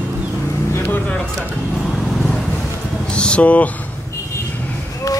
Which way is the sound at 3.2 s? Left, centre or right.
Centre.